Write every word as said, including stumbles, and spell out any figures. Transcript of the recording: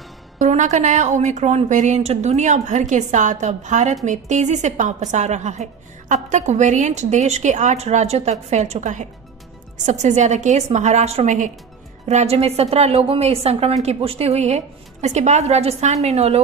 Corona का नया Omicron variant दुनिया भर के साथ अब भारत में तेजी से पांव पसार रहा है। अब तक वेरिएंट देश के आठ राज्यों तक फैल चुका है। सबसे ज्यादा केस महाराष्ट्र में है। राज्य में सत्रह लोगों में इस संक्रमण की पुष्टि हुई है। इसके बाद राजस्थान में नौ लोग।